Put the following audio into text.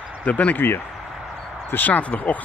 Daar ben ik weer. Het is zaterdagochtend.